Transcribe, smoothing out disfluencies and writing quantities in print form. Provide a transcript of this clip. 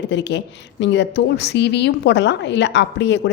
எடுத்திருக்கேன். நீங்கள் இதை தோல் சீவியும் போடலாம், இல்லை அப்படியே கூட.